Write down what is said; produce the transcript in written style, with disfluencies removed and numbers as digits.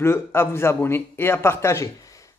Bleu, à vous abonner et à partager.